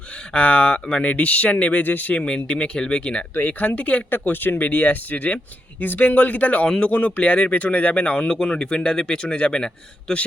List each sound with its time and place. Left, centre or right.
0.3 s speech: left
1.8 s speech: left
2.2 s speech: left
3.3 s speech: left
4.1 s speech: left
6.7 s a man's voice: centre
7.2 s a man's voice: left